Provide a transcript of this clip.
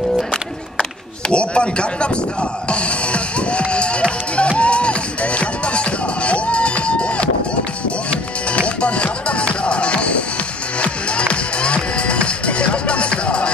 오빤 강남스타일. 강남스타일. 오빤 강남스타일. 강남스타일.